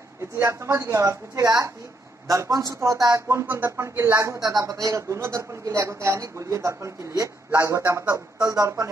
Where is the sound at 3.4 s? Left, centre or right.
Right.